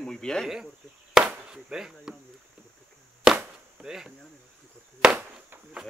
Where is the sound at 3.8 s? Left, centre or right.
Centre.